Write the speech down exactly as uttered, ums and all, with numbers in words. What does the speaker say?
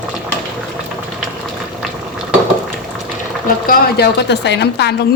แล้วก็เยาก็จะใส่น้ำตาลลง